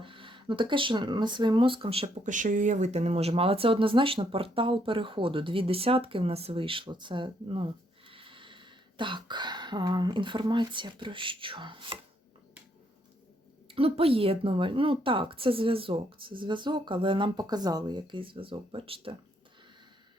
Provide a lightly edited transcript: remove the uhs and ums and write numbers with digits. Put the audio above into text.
Ну, таке, що ми своїм мозком ще поки що й уявити не можемо. Але це однозначно портал переходу. Дві десятки в нас вийшло. Це, ну. Так, інформація про що? Ну, поєднуваль. Ну, так, це зв'язок. Це зв'язок, але нам показали, який зв'язок, бачите?